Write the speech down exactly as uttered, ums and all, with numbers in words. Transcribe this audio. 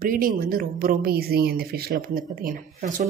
Breeding வந்து ரொம்ப ரொம்ப ஈஸிங்க இந்த ஃபிஷ்ஷில் வந்து பார்த்திங்கன்னா. நான் சொன்ன.